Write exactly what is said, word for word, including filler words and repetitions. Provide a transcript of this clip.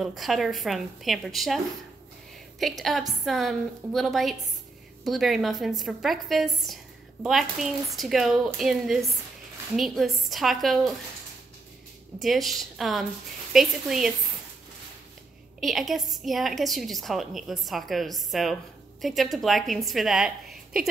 Little cutter from Pampered Chef. Picked up some Little Bites blueberry muffins for breakfast, black beans to go in this meatless taco dish. Um, basically, it's, I guess, yeah, I guess you would just call it meatless tacos. So picked up the black beans for that. Picked